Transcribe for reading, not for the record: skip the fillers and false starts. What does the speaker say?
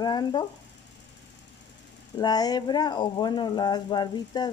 La hebra o bueno, las barbitas.